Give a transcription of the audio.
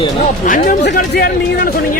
5 நிமிஷம் கழிச்சு யாரும் நீங்க தானே சொன்னீங்க.